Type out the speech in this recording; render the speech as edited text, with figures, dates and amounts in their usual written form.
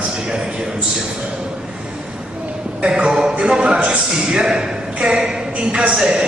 Spiegare chi era Lucia Ferro. Ecco, è un'opera accessibile che incasella.